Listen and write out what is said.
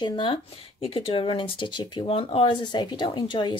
In there. You could do a running stitch if you want, or as I say, if you don't enjoy your